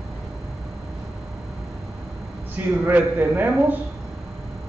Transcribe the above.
Si retenemos